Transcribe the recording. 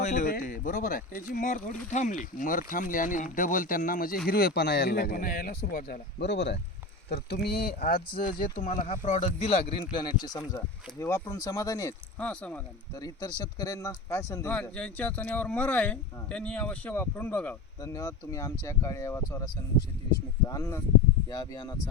पहिले होते, बरोबर आहे. त्याची मर थोडी थांबली. मर थांबली आणि डबल त्यांना म्हणजे हिरवेपणा यायला लागला. हिरवेपणा यायला सुरुवात झाला. बरोबर आहे. तर तुम्ही आज जे तुम्हाला हा प्रॉडक्ट दिला ग्रीन प्लॅनेटचे समजा, तर हे वापरून समाधानी आहेत? हा, समाधान. तर इतर शेतकऱ्यांना काय संदेश द्याल? ज्यांच्या चण्यावर मर आहे त्यांनी अवश्य वापरून बघावं. धन्यवाद. तुम्ही आमच्या काळ्या वाचवा रासायनिक शेती विषमुक्त अन्न या अभियानात.